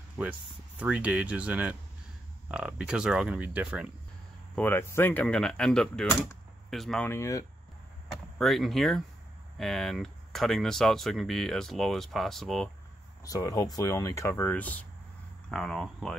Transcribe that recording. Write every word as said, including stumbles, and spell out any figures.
with three gauges in it uh, because they're all gonna be different. But what I think I'm gonna end up doing is mounting it right in here and cutting this out so it can be as low as possible, so it hopefully only covers, I don't know, like